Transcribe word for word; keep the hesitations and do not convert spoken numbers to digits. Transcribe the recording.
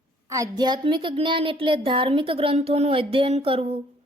આધ્યાત્મિક જ્ઞાન એટલે ધાર્મિક ગ્રંથોનું અધ્યયન કરવું.